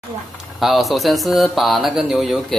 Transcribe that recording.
好，首先是把那个牛油给。